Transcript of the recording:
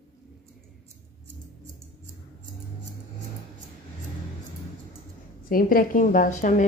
Sempre aqui embaixo a